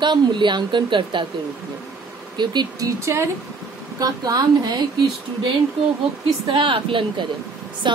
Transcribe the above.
का मूल्यांकनकर्ता के रूप में, क्योंकि टीचर का काम है कि स्टूडेंट को वो किस तरह आकलन करे।